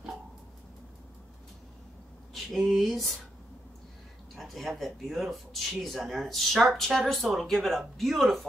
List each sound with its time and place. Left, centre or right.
2.3 s speech: centre
4.4 s speech: centre